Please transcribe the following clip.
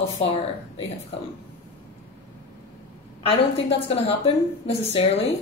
far they have come. I don't think that's going to happen necessarily.